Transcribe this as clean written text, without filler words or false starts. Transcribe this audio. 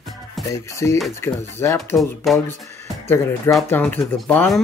And you can see it's going to zap those bugs. They're going to drop down to the bottom.